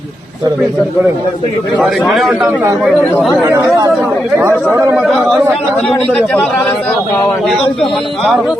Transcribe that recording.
సరే. ఇక్కడే ఉంటాం సార్. గోడల మధ్యన కాదు, ముందర చెప్పాలి.